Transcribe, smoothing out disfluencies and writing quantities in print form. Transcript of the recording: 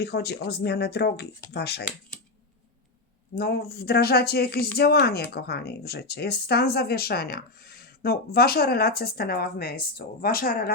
Chodzi o zmianę drogi waszej. No, wdrażacie jakieś działanie, kochani, w życie. Jest stan zawieszenia. No, wasza relacja stanęła w miejscu. Wasza relacja.